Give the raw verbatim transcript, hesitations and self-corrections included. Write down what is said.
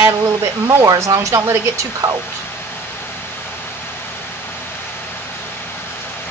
Add a little bit more, as long as you don't let it get too cold.